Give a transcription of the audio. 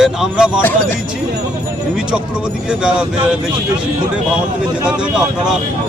আমরা বার্তা দিয়েছি মিমি চক্রবর্তীকে বেশি বেশি ভোটে ভাঙড় থেকে জেতাতে হবে। আপনারা।